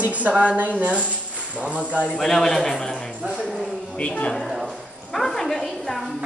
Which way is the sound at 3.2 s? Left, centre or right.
Centre.